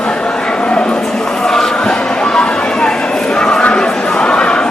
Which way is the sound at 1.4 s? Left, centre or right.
Centre.